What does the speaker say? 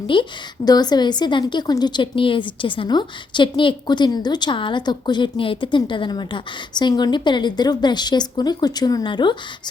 దోశ వేసి దానికి కొంచెం చట్నీ వేసి ఇచ్చేసాను. చట్నీ ఎక్కువ తినదు, చాలా తక్కువ చట్నీ అయితే తింటుంది అనమాట. సో ఇంకోండి పిల్లలిద్దరూ బ్రష్ చేసుకుని కూర్చుని ఉన్నారు.